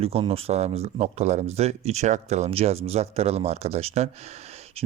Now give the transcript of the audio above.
Poligon noktalarımızı içe aktaralım. Cihazımıza aktaralım arkadaşlar. Şimdi